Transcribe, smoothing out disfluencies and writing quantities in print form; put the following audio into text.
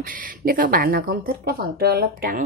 Nếu các bạn nào không thích có phần trơ lớp trắng.